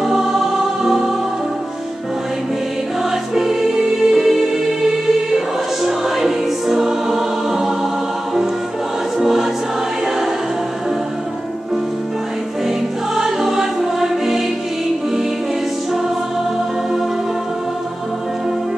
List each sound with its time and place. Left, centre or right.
0.0 s music: centre
3.3 s music: centre
9.2 s music: centre
13.1 s music: centre